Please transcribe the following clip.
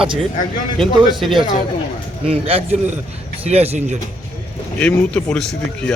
আছে, কিন্তু সিরিয়াস, একজন সিরিয়াস ইনজুরি। এই মুহূর্তে পরিস্থিতি কি?